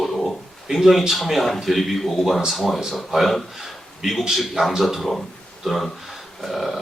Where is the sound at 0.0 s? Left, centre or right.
Centre.